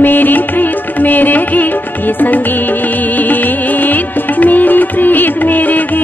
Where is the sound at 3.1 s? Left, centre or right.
Left.